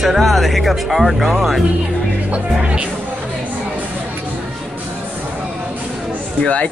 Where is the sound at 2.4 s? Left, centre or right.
Right.